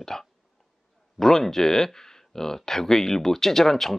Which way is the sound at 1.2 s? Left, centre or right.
Centre.